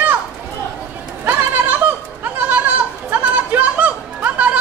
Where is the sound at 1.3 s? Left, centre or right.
Right.